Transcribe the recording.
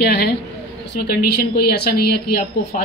क्या है, इसमें कंडीशन कोई ऐसा नहीं है कि आपको।